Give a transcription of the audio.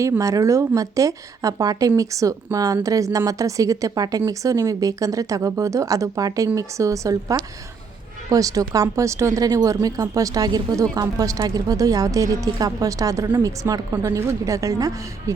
ಮರಳು ಮತ್ತು potting mix ಅಂದರೆ ನಮ್ಮ ಹತ್ರ ಸಿಗುತ್ತೆ ಪಾಟಿಂಗ್ ಮಿಕ್ಸು, ನಿಮಗೆ ಬೇಕಂದರೆ ತಗೋಬೋದು. ಅದು ಪಾಟಿಂಗ್ ಮಿಕ್ಸು ಸ್ವಲ್ಪ ಕಾಂಪೋಸ್ಟು ಅಂದರೆ ನೀವು ವರ್ಮಿ ಕಾಂಪೋಸ್ಟ್ ಆಗಿರ್ಬೋದು, ಕಾಂಪೋಸ್ಟ್ ಆಗಿರ್ಬೋದು, ಯಾವುದೇ ರೀತಿ ಕಾಂಪೋಸ್ಟ್ ಆದ್ರೂ ಮಿಕ್ಸ್ ಮಾಡಿಕೊಂಡು ನೀವು ಗಿಡಗಳನ್ನ.